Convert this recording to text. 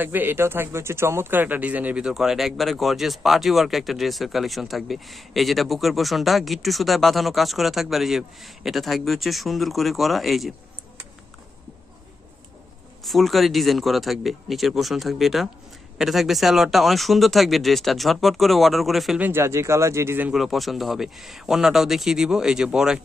থাকবে, এটাও থাকবে হচ্ছে চমৎকার একটা ডিজাইনের ভিতর করা। এটা একবারে gorgeous party work একটা ড্রেসের কালেকশন থাকবে। এই যেটা বুকের পোর্শনটা গিট্টু সুতায় বাঁধানো কাজ করা থাকবে। আর এই যে এটা থাকবে হচ্ছে সুন্দর করে করা, এই যে ফুলকারি ডিজাইন করা থাকবে, নিচের পোর্শন থাকবে এটা। এটা থাকবে স্যালোয়ারটা, অনেক সুন্দর থাকবে ড্রেসটা। ঝটপট করে অর্ডার করে ফেলবেন, যা যে কালার যে ডিজাইনগুলো পছন্দ হবে। অন্যটাও দেখিয়ে দিব। এই যে বড়।